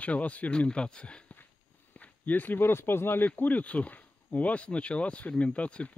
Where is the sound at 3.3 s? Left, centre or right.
Left.